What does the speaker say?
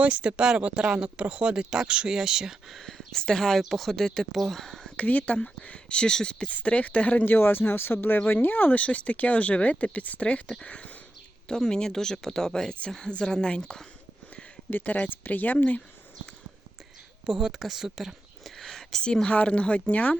Ось тепер от ранок проходить так, що я ще встигаю походити по квітам, ще щось підстригти, грандіозне особливо ні, але щось таке оживити, підстригти. То мені дуже подобається зраненько. Вітерець приємний, погодка супер. Всім гарного дня!